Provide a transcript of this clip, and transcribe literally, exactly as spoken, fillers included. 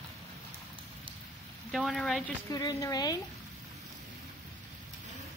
Don't want to ride your scooter in the rain?